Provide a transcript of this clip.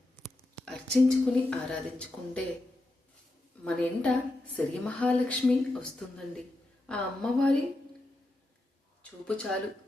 అర్చించుకుని ఆరాధించుకుంటే మన ఇంట శ్రీ మహాలక్ష్మి వస్తుందండి. ఆ అమ్మవారి చూపు చాలు.